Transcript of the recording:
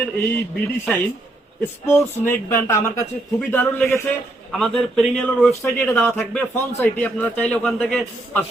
এই BD shine sports নেক ব্যান্ডটা আমার কাছে খুবই দারুণ লেগেছে। আমাদের পেরিনিয়ালের ওয়েবসাইটে এটা দেওয়া থাকবে, ফোন সাইটে আপনারা চাইলে ওখান থেকে।